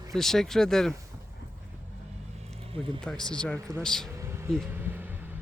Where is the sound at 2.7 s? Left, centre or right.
Right.